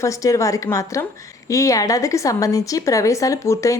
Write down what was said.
First year వారికి మాత్రం ఈ ఏడాదికి సంబంధించి ప్రవేశాలు పూర్తయిన.